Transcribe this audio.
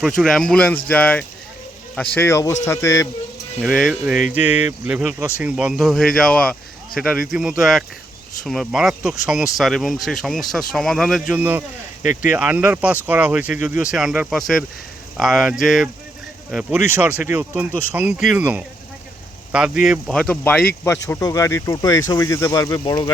প্রচুর অ্যাম্বুলেন্স যায়। আর সেই অবস্থাতে এই যে লেভেল ক্রসিং বন্ধ হয়ে যাওয়া, সেটা রীতিমতো এক মারাত্মক সমস্যার। এবং সেই সমস্যার সমাধানের জন্য একটি আন্ডারপাস করা হয়েছে, যদিও সেই আন্ডারপাসের যে পরিসর সেটি অত্যন্ত সংকীর্ণ। তার দিয়ে হয়তো বাইক বা ছোটো গাড়ি, টোটো এসবই যেতে পারবে, বড় গাড়ি।